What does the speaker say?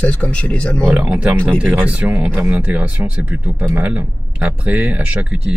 Comme chez les Allemands. Voilà, en termes d'intégration, c'est plutôt pas mal. Après, à chaque utilisation